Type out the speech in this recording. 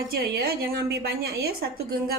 Aja ya, jangan ambil banyak ya, satu genggam.